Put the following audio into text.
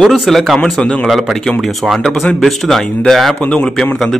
ஒரு சில கமெண்ட்ஸ் வந்து உங்களால் படிக்க முடியும். ஸோ 100% பெஸ்ட் தான் இந்த ஆப் வந்து உங்களுக்கு பேமெண்ட் தந்து.